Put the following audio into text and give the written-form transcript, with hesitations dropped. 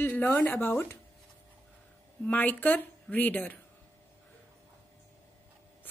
Learn about MICR reader.